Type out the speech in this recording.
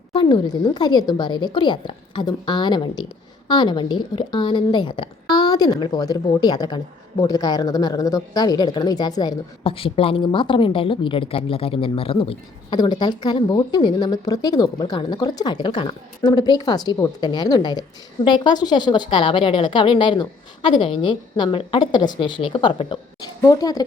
കണ്ണൂരിൽ നിന്നും കരിയത്തുംപാറയിലേക്കൊരു യാത്ര, അതും ആനവണ്ടിയിൽ. ആനവണ്ടിയിൽ ഒരു ആനന്ദയാത്ര. ആദ്യം നമ്മൾ പോയതൊരു ബോട്ട് യാത്രക്കാണ്. ബോട്ടിൽ കയറുന്നതും ഇറങ്ങുന്നതും ഒക്കെ വീഡിയോ എടുക്കണമെന്ന് വിചാരിച്ചതായിരുന്നു. പക്ഷേ പ്ലാനിങ് മാത്രമേ ഉണ്ടായുള്ളൂ, വീഡിയോ എടുക്കാനുള്ള കാര്യം ഞാൻ മറന്നുപോയി. അതുകൊണ്ട് തൽക്കാലം ബോട്ടിൽ നിന്ന് നമ്മൾ പുറത്തേക്ക് നോക്കുമ്പോൾ കാണുന്ന കുറച്ച് കാഴ്ചകൾ കാണാം. നമ്മുടെ ബ്രേക്ക്ഫാസ്റ്റ് ഈ ബോട്ടിൽ തന്നെയായിരുന്നു ഉണ്ടായത്. ബ്രേക്ക്ഫാസ്റ്റിന് ശേഷം കുറച്ച് കലാപരിപാടികളൊക്കെ അവിടെ ഉണ്ടായിരുന്നു. അത് കഴിഞ്ഞ് നമ്മൾ അടുത്ത ഡെസ്റ്റിനേഷനിലേക്ക് പുറപ്പെട്ടു. ബോട്ട് യാത്ര.